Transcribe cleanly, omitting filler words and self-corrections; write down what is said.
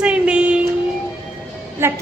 చేయండి. లక్కీ.